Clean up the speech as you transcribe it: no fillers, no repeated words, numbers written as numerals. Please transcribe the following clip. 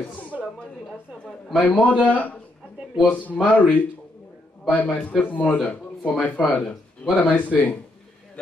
My mother was married by my stepmother for my father. What am I saying?